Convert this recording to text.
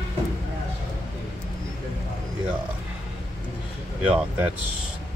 Yeah, that's